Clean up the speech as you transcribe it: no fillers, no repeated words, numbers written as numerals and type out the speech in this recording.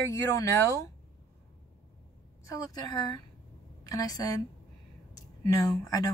You don't know? So I looked at her and I said, no, I don't.